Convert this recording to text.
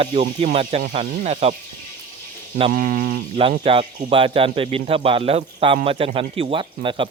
ติโยมที่มาจังหันนะครับ นำหลังจากครูบาอาจารย์ไปบิณฑบาตแล้วตามมาจังหันที่วัดนะครับ